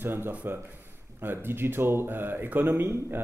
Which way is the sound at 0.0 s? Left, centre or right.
Right.